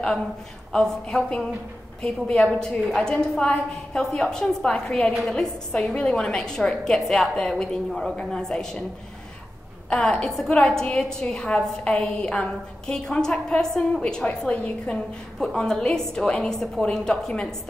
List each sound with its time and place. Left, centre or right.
0.7 s a woman's voice: centre
9.8 s a woman's voice: centre